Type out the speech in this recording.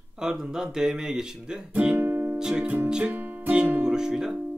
Ardından DM'ye geçimde in, çık, in, çık, in vuruşuyla.